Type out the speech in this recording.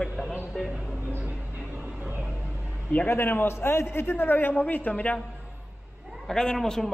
Perfectamente. Y acá tenemos... Ah, este no lo habíamos visto, mirá. Acá tenemos un